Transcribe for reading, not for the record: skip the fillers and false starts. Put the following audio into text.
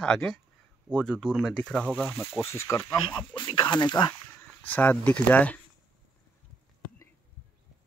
आगे वो जो दूर में दिख रहा होगा, मैं कोशिश करता हूँ आपको दिखाने का, शायद दिख जाए।